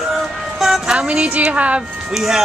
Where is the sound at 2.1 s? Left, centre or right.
Centre.